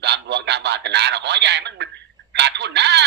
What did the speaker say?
ตามดวงตามวาสนาเราขออย่าให้มันขาดทุนนะ